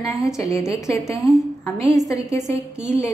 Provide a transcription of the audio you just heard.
है, चलिए देख लेते हैं। हमें इस तरीके से कील ले।